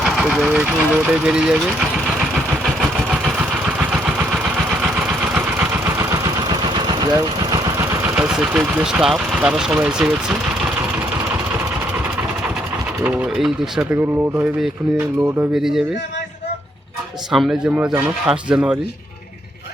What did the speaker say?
তো যাই হোক, এখন লোডে বেরিয়ে যাবে। যাই হোক, সেটের যে স্টাফ তারা সবাই এসে গেছে। তো এই রিক্সা থেকে লোড হয়ে এক্ষুনি লোড হয়ে বেরিয়ে যাবে। সামনে যে আমরা জানো 1 জানুয়ারি।